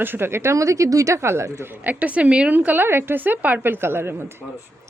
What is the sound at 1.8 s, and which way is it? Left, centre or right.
Speech, right.